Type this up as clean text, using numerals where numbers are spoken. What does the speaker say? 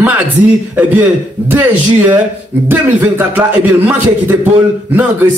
Madi, ebyen 2 jiyè 2024 la, ebyen l manke kite po l nan.